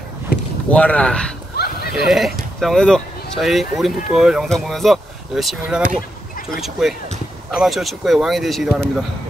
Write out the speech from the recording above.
와라. 예. 자, 오늘도 저희 올인풋볼 영상 보면서 열심히 훈련하고 조기 축구의 아마추어 축구의 왕이 되시기 바랍니다.